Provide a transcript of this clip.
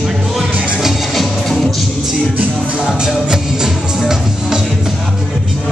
Tears, fly W, stuff.